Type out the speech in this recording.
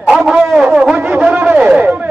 अब वो कुछ ही क्षणों में।